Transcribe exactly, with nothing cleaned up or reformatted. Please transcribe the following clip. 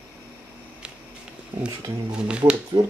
Ну, что-то не могу. Набор отверток.